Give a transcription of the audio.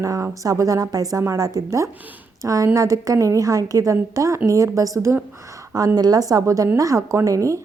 ಸಾಬುದಾನ ಪಾಯಸ ಮಾಡತ್ತಿದ್ದೆ. ಇನ್ನು ಅದಕ್ಕೆ ನೆನೆ ಹಾಕಿದಂಥ ನೀರು ಬಸಿದು ಅದನ್ನೆಲ್ಲ ಸಾಬುದಾನ ಹಾಕ್ಕೊಂಡೇನಿ.